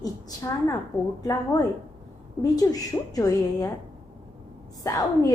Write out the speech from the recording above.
ઈચ્છાના પોટલા હોય, બીજું શું જોઈએ યાર? સાવ.